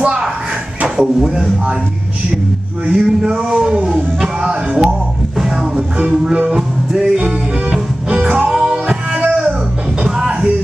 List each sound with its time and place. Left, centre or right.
0.0 s a sound: centre
1.0 s music: centre
2.9 s music: centre
8.2 s music: right
8.5 s music: centre